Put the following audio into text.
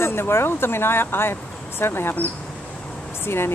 In the world. I mean, I certainly haven't seen any.